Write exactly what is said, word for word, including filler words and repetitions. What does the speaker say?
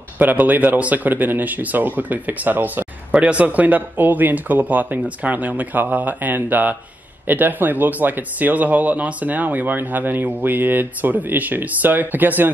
But I believe that also could have been an issue, so we'll quickly fix that also. Rightio, so I've cleaned up all the intercooler piping that's currently on the car, and uh, it definitely looks like it seals a whole lot nicer now, and we won't have any weird sort of issues. So I guess the only